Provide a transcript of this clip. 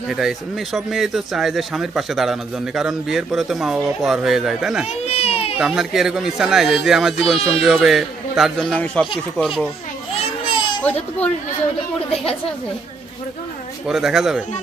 এটাই সব মেয়ে তো চায় যে স্বামীর পাশে দাঁড়ানোর জন্য, কারণ বিয়ের পরে তো মা বাবা পর হয়ে যায়, তাই না? তা আপনার কি এরকম ইচ্ছা নাই যে আমার জীবন সঙ্গী হবে, তার জন্য আমি সব কিছু করব? ওইটা তো পরে বিষয়, ওইটা পরে দেখা যাবে। পরে দেখা যাবে।